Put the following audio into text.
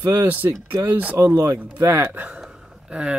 First, it goes on like that.